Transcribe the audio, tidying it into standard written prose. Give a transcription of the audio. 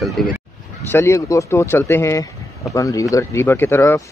चलते हुए। चलिए दोस्तों चलते हैं अपन रिवर के तरफ।